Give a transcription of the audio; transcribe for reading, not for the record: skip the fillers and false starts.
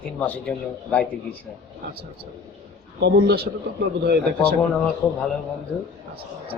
3 মাসের জন্য বাড়িতে গিয়েছিলাম। আচ্ছা আচ্ছা। পবন দার সাথে তো আপনার বোধহয় দেখা পবন আমার খুব ভালো বন্ধু। আচ্ছা।